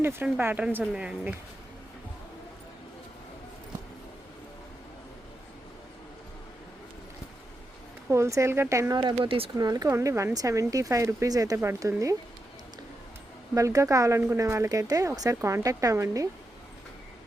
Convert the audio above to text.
Different patterns ఉన్నాయండి. హోల్సేల్గా 10 are above తీసుకున్న వాళ్ళకి ఓన్లీ 175 రూపీస్ అయితే పడుతుంది. బల్క్గా కావాలనుకునే వాళ్ళకైతే ఒకసారి కాంటాక్ట్ అవ్వండి.